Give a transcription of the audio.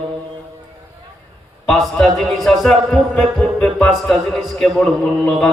পাঁচটা জিনিস আসার পূর্বে পূর্বে পাঁচটা জিনিসকে বড় মূল্যবান।